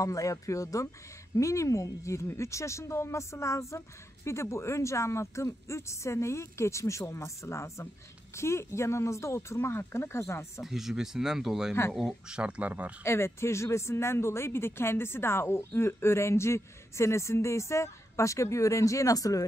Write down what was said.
Yapıyordum. Minimum 23 yaşında olması lazım. Bir de bu önce anlattığım 3 seneyi geçmiş olması lazım. Ki yanınızda oturma hakkını kazansın. Tecrübesinden dolayı mı o şartlar var? Evet, tecrübesinden dolayı, bir de kendisi daha o öğrenci senesindeyse başka bir öğrenciye nasıl